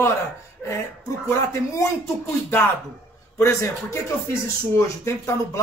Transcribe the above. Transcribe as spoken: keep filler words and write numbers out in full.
É, procurar ter muito cuidado. Por exemplo, por que que eu fiz isso hoje? O tempo está nublado.